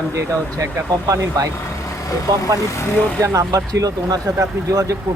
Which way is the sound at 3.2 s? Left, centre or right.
Right.